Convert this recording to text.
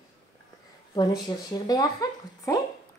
בוא נשיר שיר ביחד, רוצה?